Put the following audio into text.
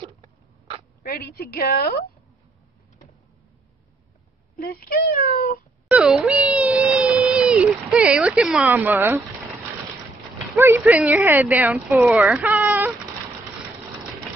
Ready to go? Let's go. Oh, wee! Hey, look at Mama. What are you putting your head down for, huh?